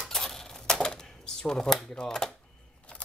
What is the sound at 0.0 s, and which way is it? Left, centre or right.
Typewriter, centre.